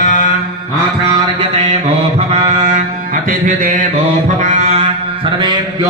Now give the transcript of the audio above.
ఆచార్యదేవో భవ, అతిథిదేవో భవ, సర్వేభ్యో.